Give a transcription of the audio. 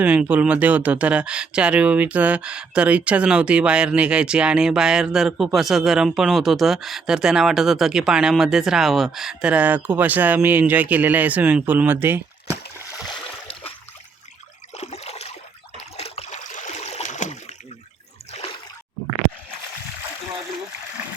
Swimming पूलमध्ये होतो. तर चार ओवीचं तर इच्छाच नव्हती बाहेर निघायची आणि बाहेर तर खूप असं गरम पण होत होतं, तर त्यांना वाटत होतं की पाण्यामध्येच राहावं. तर खूप अशा मी एन्जॉय केलेला आहे स्विमिंग पूलमध्ये.